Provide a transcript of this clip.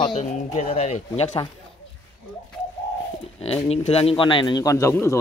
Từ kia ra đây để nhấc sang. Đấy, thực ra những con này là những con giống được rồi.